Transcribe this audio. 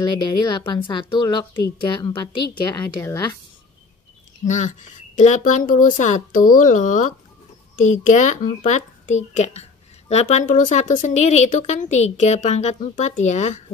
Nilai dari 81 log 343 adalah, nah, 81 log 343. 81 sendiri itu kan 3 pangkat 4 ya.